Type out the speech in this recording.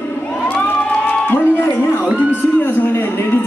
मैले यहाँ हौटी सिरिरहेको छु मैले लेडिज।